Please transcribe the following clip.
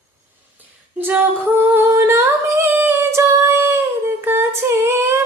যখন আমি জয়ের কাছে।